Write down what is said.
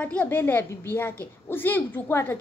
Mbele ya bibi yake, usiye kuchukua hata.